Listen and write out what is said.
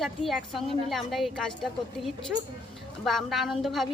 সাথী একসঙ্গে মিলে আমরা এই কাজটা করতে ইচ্ছুক বা আমরা আনন্দভাবে।